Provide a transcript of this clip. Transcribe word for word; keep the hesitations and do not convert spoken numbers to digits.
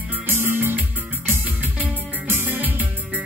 (no speech)